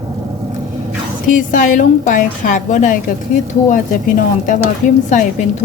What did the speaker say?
ที่ใส่ลงไปขาดบ่ได้ก็คือถั่วจ้ะพี่น้อง แต่ว่าพิมพ์ใส่เป็น